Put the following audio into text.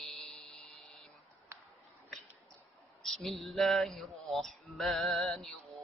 بسم الله الرحمن.